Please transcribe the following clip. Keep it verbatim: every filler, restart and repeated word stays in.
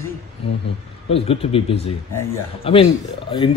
Mm-hmm. Well, it's good to be busy. Uh, yeah. I mean, in.